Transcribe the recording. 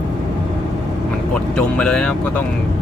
มันกดจมไปเลยนะครับ ก็ต้อง